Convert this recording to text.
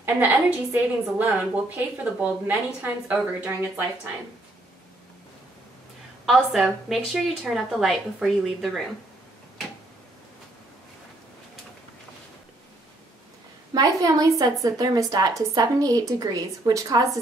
And the energy savings alone will pay for the bulb many times over during its lifetime. Also, make sure you turn up the light before you leave the room. My family sets the thermostat to 78 degrees, which causes